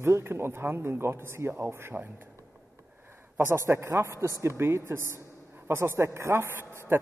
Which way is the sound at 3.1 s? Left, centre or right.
Right.